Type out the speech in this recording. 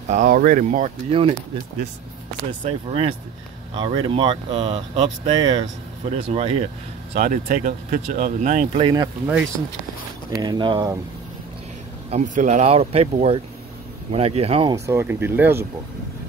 I already marked the unit. This say for instance, I already marked upstairs for this one right here. So I did take a picture of the nameplate information, and I'm gonna fill out all the paperwork when I get home so it can be legible.